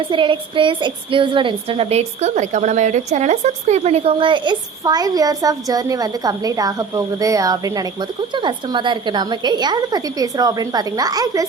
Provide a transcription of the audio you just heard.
Serial express exclusive and instant அப்டேட்ஸ்க்கு மறக்காம நம்ம YouTube சேனலை சப்ஸ்கிரைப் பண்ணிக்கோங்க. S, 5 years of journey வந்து கம்ப்ளீட் ஆக போகுது அப்படின்னு நினைக்கும் போது கொஞ்சம் கஷ்டமாக தான் இருக்குது நமக்கு. யாரை பற்றி பேசுகிறோம் அப்படின்னு பார்த்தீங்கன்னா, ஆக்ட்ரஸ்.